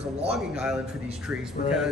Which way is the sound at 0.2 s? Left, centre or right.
Centre.